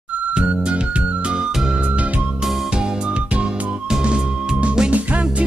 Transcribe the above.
When you come to